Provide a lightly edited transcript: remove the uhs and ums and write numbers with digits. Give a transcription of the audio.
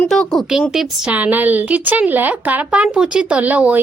To cooking tips channel. கிச்சன்ல கரப்பான் பூச்சி தொல்லை.